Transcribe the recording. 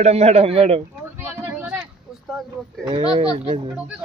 Madam madam madam.